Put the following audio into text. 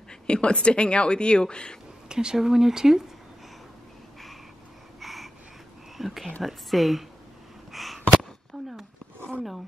He wants to hang out with you. Can I show everyone your tooth? Okay, let's see. Oh no, oh no.